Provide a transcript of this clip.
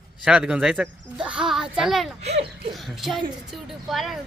शाळेत घेऊन जायचं का? हा, चला ना. शाळेचं चुडू पारा.